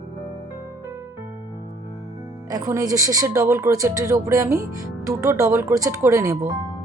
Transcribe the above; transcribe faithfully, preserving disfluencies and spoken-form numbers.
এখন এই যে শেষের ডবল ক্রোচেটের ওপরে আমি দুটো ডবল ক্রোচেট করে নেব।